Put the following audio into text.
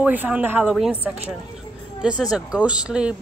We found the Halloween section. This is a ghostly